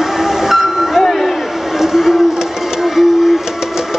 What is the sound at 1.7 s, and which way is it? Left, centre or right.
Vehicle, centre.